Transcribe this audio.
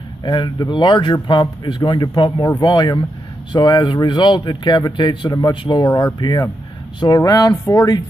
And the larger pump is going to pump more volume, so as a result, it cavitates at a much lower RPM. So around 40,